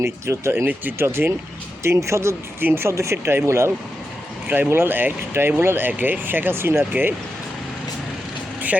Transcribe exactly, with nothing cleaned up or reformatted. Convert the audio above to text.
নেতৃত্ব নেতৃত্বাধীন তিন সদস্য তিন সদস্যের ট্রাইব্যুনাল ট্রাইব্যুনাল এক ট্রাইব্যুনাল একে শেখ হাসিনাকে। শেখ।